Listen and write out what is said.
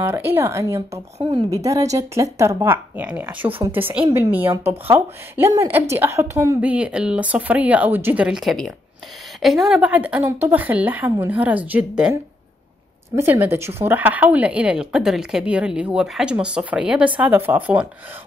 إلى أن ينطبخون بدرجة 3/4، يعني أشوفهم 90% ينطبخوا لما أبدي أحطهم بالصفرية أو الجدر الكبير. هنا بعد أن انطبخ اللحم وانهرس جدا مثل ما تشوفون، راح أحوله إلى القدر الكبير اللي هو بحجم الصفرية، بس هذا فافون.